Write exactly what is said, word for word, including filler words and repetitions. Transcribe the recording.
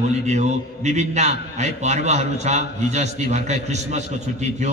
Holiday हो, विभिन्न है पर्वहरू छ। हिजो अस्ति भर्खर क्रिसमसको छुट्टी थियो।